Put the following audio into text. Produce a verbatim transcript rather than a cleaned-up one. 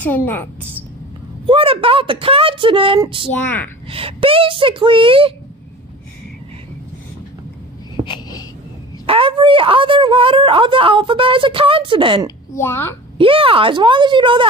Consonants. What about the consonants? Yeah. Basically, every other letter of the alphabet is a consonant. Yeah. Yeah, as long as you know the